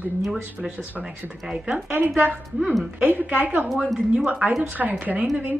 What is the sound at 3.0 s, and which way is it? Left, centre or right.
Speech, right.